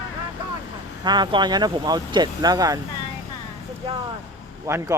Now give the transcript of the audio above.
5 ก้อนค่ะ 5 ก้อนงั้นนะผมเอา7แล้วกัน ได้ค่ะ สุดยอด วันก่อน